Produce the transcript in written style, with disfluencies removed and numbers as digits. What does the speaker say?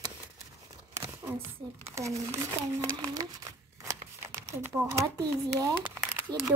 ऐसे बंद भी करना है। ये बहुत इजी है। ये।